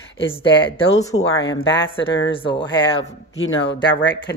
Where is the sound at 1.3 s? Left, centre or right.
Left.